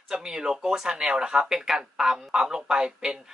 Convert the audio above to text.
จะมีโลโก้ชาแนลนะคะเป็นการปั๊มลงไปเป็น